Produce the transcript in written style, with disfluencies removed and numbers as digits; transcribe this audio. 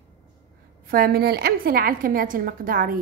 فمن الأمثلة على الكميات المقدارية.